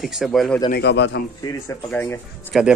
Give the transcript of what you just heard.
ठीक से बॉयल हो जाने के बाद हम फिर इसे पकाएंगे। इसका।